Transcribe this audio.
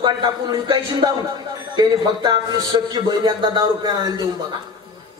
दुकान टाकून विकायची दारू, त्यांनी फक्त आपली सख्खी बहीण एकदा दारू प्यायला देऊन बघा.